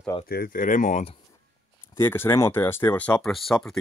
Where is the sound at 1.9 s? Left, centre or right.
Left.